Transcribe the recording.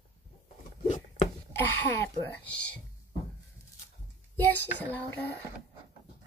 A hairbrush. Yeah, she's allowed it.